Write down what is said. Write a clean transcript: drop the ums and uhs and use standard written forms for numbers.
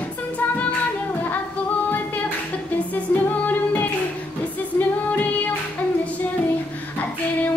Sometimes I wonder why I fool with you, but this is new to me, this is new to you. Initially, I didn't.